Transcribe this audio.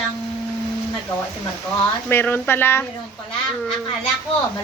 Nagawa si Marcos. Meron pala. Meron pala. Akala ko.